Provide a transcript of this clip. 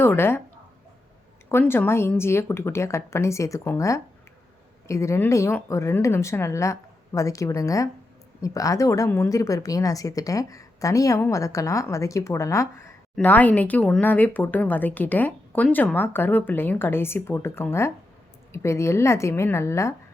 இதோட கொஞ்சமாக இஞ்சியை குட்டி குட்டியாக கட் பண்ணி சேர்த்துக்கோங்க. இது ரெண்டையும் ஒரு 2 நிமிஷம் நல்லா வதக்கி விடுங்க. இப்போ அதோட முந்திரி பருப்பையும் நான் சேர்த்துட்டேன். தனியாகவும் வதக்கலாம், வதக்கி போடலாம். நான் இன்றைக்கி ஒன்றாவே போட்டு வதக்கிட்டேன். கொஞ்சமாக கருவேப்பிலையும் கடைசி போட்டுக்கோங்க. இப்போ இது எல்லாத்தையுமே நல்லா